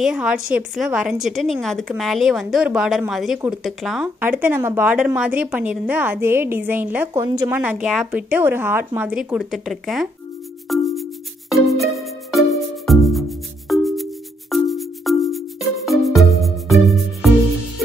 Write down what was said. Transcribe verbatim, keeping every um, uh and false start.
Heart ஷேப்ஸில் வரைஞ்சிட்டு நீங்கள் அதுக்கு மேலேயே வந்து ஒரு பார்டர் மாதிரி கொடுத்துக்கலாம். அடுத்து நம்ம பார்டர் மாதிரி பண்ணியிருந்த அதே டிசைனில் கொஞ்சமாக நான் கேப் விட்டு ஒரு ஹார்ட் மாதிரி கொடுத்துட்ருக்கேன்.